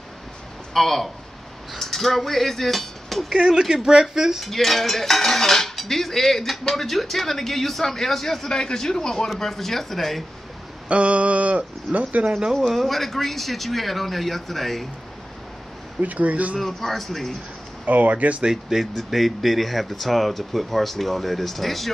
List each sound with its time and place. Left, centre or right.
0.7 s speech: centre
1.7 s cutlery: centre
3.3 s speech: centre
4.5 s cutlery: centre
9.4 s speech: centre
10.9 s speech: right
12.6 s speech: centre
16.0 s speech: right
16.5 s cutlery: centre
17.8 s speech: right
18.4 s speech: centre